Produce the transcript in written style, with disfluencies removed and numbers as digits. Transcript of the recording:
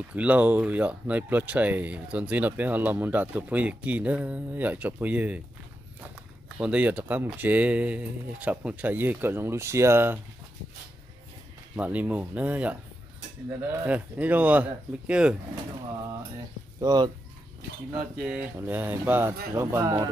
Cứ lâu giờ nơi plot chạy tuần gì nó bên họ làm muốn đặt tụ phong gì kỳ nữa giờ cho phong gì còn đây giờ tất cả một chế chặt phong chạy gì có trong Lucia mà li mù nữa giờ thế rồi mấy kia có nó chế ba rồi ba mò.